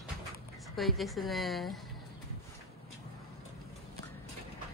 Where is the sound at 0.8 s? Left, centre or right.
Centre.